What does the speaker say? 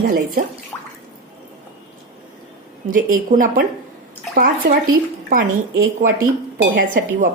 घालायचं. म्हणजे एकूण आपण 5 वाटी पाणी 1 वाटी पोह्यासाठी.